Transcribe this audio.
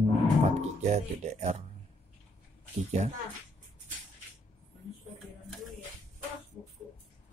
4 GB DDR3.